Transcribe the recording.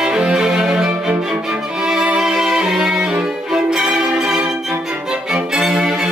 (no speech)